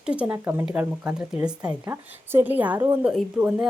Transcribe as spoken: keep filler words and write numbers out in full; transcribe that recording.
ಜನ ಕಮೆಂಟ್ಗಳ ಮುಖಾಂತರ ತಿಳಿಸ್ತಾ ಇದ್ರ. ಸೊ ಇಲ್ಲಿ ಯಾರೋ ಒಂದು ಇಬ್ಬರು, ಒಂದು.